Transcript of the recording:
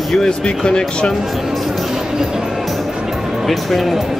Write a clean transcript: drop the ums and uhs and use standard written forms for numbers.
USB connection between